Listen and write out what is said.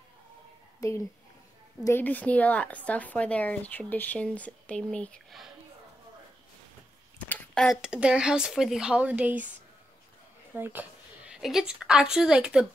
They just need a lot of stuff for their traditions they make at their house for the holidays. Like, it gets actually like the